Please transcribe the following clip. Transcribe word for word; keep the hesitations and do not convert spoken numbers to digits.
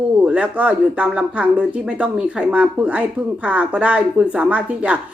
แล้วก็อยู่ตามลำพังโดยที่ไม่ต้องมีใครมาพึ่งไอ้พึ่งพาก็ได้ คุณสามารถที่จะ